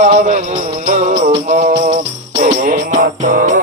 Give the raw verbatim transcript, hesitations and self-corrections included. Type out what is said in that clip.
వెళ్ళుము ప్రేమతో.